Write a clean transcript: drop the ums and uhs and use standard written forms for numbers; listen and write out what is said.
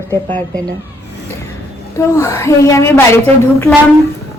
করতে পারবে না। তো এই আমি বাড়িতে ঢুকলাম।